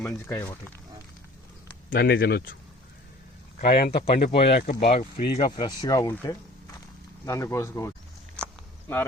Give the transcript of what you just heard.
మంచి కాయ ఒకటి, దాన్ని తినొచ్చు. కాయ అంతా పండిపోయాక బాగా ఫ్రీగా ఫ్రెష్గా ఉంటే దాన్ని కోసుకోవచ్చు.